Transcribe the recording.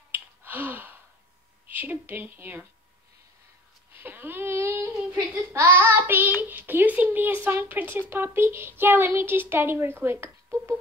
Should have been here. Princess Poppy. Can you sing me a song, Princess Poppy? Yeah, let me just study real quick. Boop, boop.